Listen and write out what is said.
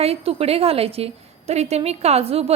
काही तुकडे घालायचे. तर इथे मी काजू.